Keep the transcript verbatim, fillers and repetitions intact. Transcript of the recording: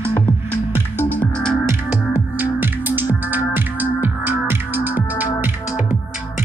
(no speech)